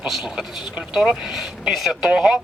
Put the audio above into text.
Послухати цю скульптуру. Після того.